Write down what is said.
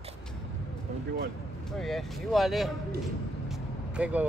Igual. Muy bien, igual, ¿eh? Tengo.